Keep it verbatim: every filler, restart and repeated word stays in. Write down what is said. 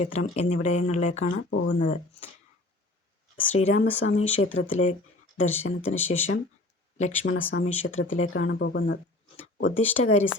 ക്ഷേത്രം എന്നിവിടങ്ങളിലേക്കാണ് പോകുന്നത്. ശ്രീരാമസ്വാമി ക്ഷേത്രത്തിലെ ദർശനത്തിന് ശേഷം ലക്ഷ്മണസ്വാമി ക്ഷേത്രത്തിലേക്കാണ് പോകുന്നത്. ഉദ്ദിഷ്ടകാര്യ.